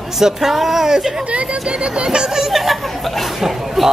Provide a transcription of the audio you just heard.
Surprise!